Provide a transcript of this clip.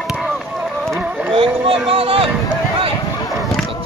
Kom op, mannen! Hey.